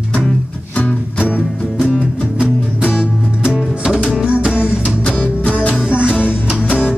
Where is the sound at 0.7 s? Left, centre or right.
Left.